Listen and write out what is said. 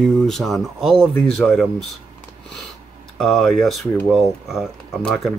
Use on all of these items. Yes, we will. I'm not going to